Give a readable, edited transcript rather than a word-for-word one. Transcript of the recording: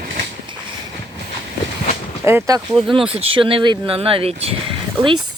Так плодоносить, що не видно навіть листя.